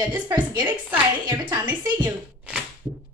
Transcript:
This person get excited every time they see you.